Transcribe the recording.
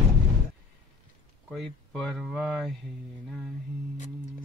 कोई परवाह ही नहीं।